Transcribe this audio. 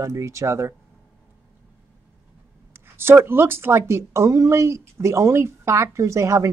Under each other. So it looks like the only factors they have in